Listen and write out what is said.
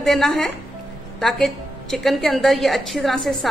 देना है ताकि चिकन के अंदर ये अच्छी तरह से।